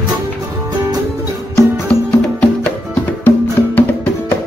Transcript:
(no speech)